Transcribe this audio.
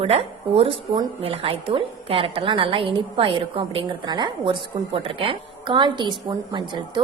கூட 1 ஸ்பூன் மிளகாய் தூள். கேரட்டெல்லாம் நல்லா இனிப்பாக இருக்கும் அப்படிங்கிறதுனால 1 ஸ்பூன் போட்டிருக்கேன். 1/4 டீஸ்பூன் மஞ்சள் தூள்.